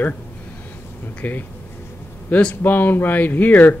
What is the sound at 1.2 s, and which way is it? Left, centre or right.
Speech, left.